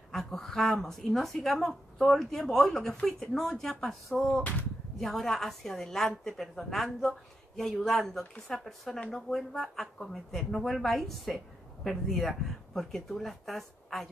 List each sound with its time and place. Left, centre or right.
0.1 s speech: centre
4.4 s speech: left
4.9 s speech: centre